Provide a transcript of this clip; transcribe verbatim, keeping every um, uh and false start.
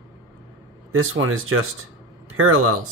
This one is just parallel.